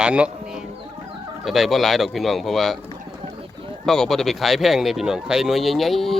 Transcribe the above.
านเนาะ แม่น จะได้บ่หลายดอกพี่น้องเพราะว่า เฮาก็บ่ได้ไปขายแพงเนี่ยพี่น้องไข่หน่วยใหญ่